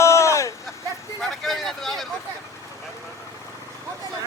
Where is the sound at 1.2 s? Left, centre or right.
Centre.